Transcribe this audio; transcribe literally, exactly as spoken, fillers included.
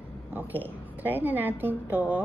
Okay, try na natin to.